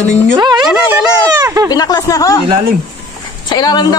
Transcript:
Ninyo. Oh, ayan na, ayan na. Binaklas na ho. Ilalim. Sa ilalim daw.